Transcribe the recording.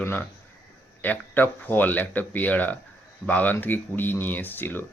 না, একটা ফল, একটা পেয়ারা বাগান থেকে কুড়িয়ে নিয়ে এসেছিলো।